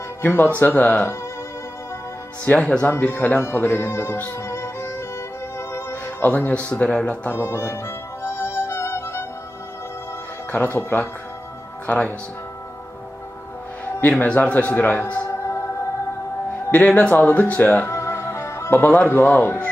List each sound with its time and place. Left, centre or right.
0.2 s a man's voice: left
2.6 s speech: centre
2.9 s a man's voice: left
4.4 s music: left
6.2 s a man's voice: left
7.3 s music: left
10.5 s a man's voice: left
14.0 s a man's voice: left
15.3 s music: left
16.7 s a man's voice: left
17.8 s music: left
18.9 s a man's voice: left